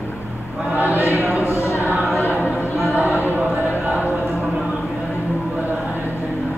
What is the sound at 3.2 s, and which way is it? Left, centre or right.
Speech, right.